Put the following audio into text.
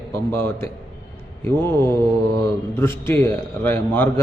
ಪಂಬಾವತೆ. ಇವು ದೃಷ್ಟಿ ಮಾರ್ಗ.